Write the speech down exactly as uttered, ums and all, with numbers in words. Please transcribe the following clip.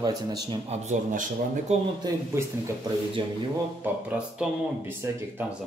Давайте начнем обзор нашей ванной комнаты. Быстренько проведем его по-простому, без всяких там